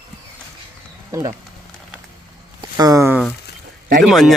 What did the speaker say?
ഉണ്ടോ? ആ, ഇത് മഞ്ഞ.